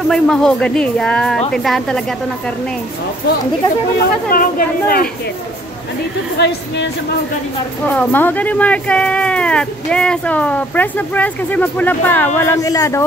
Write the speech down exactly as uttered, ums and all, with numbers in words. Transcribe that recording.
May mahogany. Yan. Tindahan talaga ito ng karne. Opo. Ito po Hindi kasi ako yung Mahogany makasalita, ano eh. Market. Andito po kayo ngayon sa Mahogany Market. Oh, Mahogany Market. Yes, oh, press na press kasi mapula pa. Walang ilado.